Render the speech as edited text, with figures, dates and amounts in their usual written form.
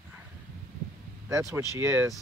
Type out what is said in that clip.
That's what she is.